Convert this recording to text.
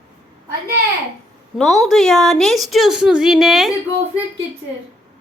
Anne! Ne oldu ya? Ne istiyorsunuz yine? Bize gofret getir.